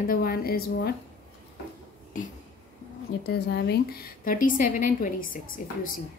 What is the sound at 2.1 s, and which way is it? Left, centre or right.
A woman's voice, left.